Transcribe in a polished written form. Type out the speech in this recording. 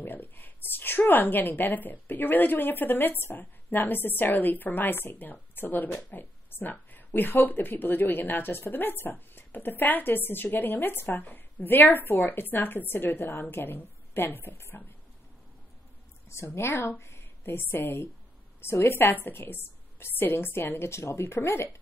Really. It's true I'm getting benefit, but you're really doing it for the mitzvah, not necessarily for my sake. Now, it's a little bit, right? It's not. We hope that people are doing it not just for the mitzvah. But the fact is, since you're getting a mitzvah, therefore it's not considered that I'm getting benefit from it. So now they say, so if that's the case, sitting, standing, it should all be permitted.